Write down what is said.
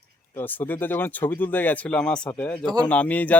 তো সুদীপদা যখন ছবি তুলতে গেছিলো আমার সাথে, যখন আমি যা।